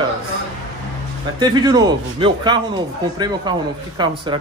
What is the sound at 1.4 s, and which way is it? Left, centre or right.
A man's voice, centre.